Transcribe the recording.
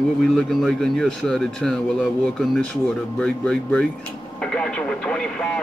What we looking like on your side of town while I walk on this water? Break, break, break. I got you with 25.